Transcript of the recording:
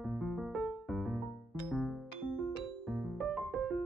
(no speech)